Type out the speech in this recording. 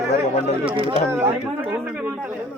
Bundle.